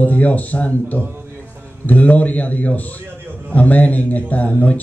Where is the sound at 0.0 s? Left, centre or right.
Left.